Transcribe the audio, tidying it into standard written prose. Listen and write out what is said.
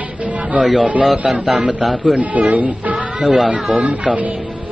ก็หยอกล้อกันตามภาษาเพื่อนฝูงระหว่างผมกับ